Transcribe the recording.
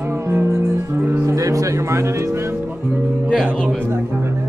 Did Dave set your mind at ease, man? Yeah, a little bit.